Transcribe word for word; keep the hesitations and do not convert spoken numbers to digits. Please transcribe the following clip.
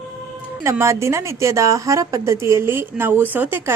ನಮ್ಮ ದಿನನಿತ್ಯದ ಆಹಾರ ಪದ್ಧತಿಯಲ್ಲಿ ನಾವು ಸೌತೆಕಾಯಿ.